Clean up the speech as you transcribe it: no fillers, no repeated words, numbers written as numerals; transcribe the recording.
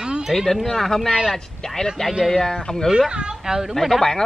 Thì định là hôm nay là chạy về Hồng Ngự á. Ừ đúng rồi đó. Có bạn.